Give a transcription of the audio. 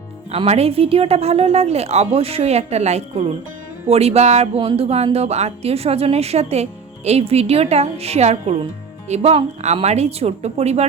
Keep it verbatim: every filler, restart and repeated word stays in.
আমার এই ভিডিওটা ভালো লাগলে অবশ্যই একটা লাইক করুন, পরিবার, বন্ধুবান্ধব, আত্মীয় স্বজনের সাথে এই ভিডিওটা শেয়ার করুন এবং আমার এই ছোট্ট পরিবার।